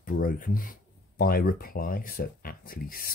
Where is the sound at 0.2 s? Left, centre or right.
Left.